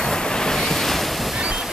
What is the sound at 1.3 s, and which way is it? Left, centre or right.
Waves, centre.